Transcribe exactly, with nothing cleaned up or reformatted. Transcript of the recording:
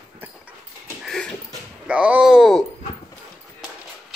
No.